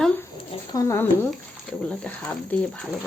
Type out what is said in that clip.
এখন আমি এগুলোকে হাত দিয়ে ভালোভাবে।